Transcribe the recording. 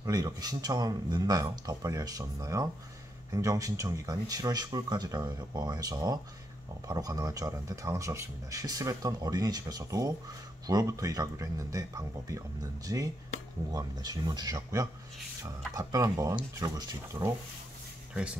원래 이렇게 신청하면 늦나요? 더 빨리 할 수 없나요? 행정신청 기간이 7월 15일까지라고 해서 바로 가능할 줄 알았는데 당황스럽습니다. 실습했던 어린이집에서도 9월부터 일하기로 했는데 방법이 없는지 궁금합니다. 질문 주셨고요. 자, 답변 한번 드려볼 수 있도록 하겠습니다.